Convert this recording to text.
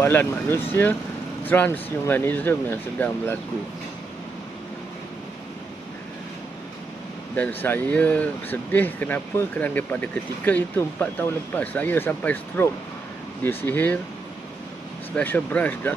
Kawalan manusia, transhumanism yang sedang berlaku. Dan saya sedih kenapa? Kerana pada ketika itu 4 tahun lepas saya sampai stroke, disihir, special branch.